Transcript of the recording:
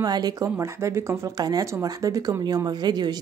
عليكم، مرحبا بكم في القناة ومرحبا بكم اليوم في فيديو.